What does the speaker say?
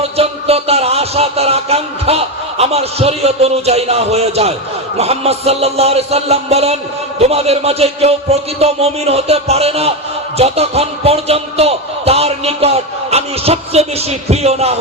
পর্যন্ত তার আশা, তার আকাঙ্ক্ষা আমার শরীয়ত অনুযায়ী না হয়ে যায়। মুহাম্মদ সাল্লাল্লাহু আলাইহি সাল্লাম বলেন, তোমাদের মাঝে কেউ প্রকৃত মুমিন হতে পারে না যতক্ষণ পর্যন্ত তার নিকট আমি সবচেয়ে বেশি প্রিয় না।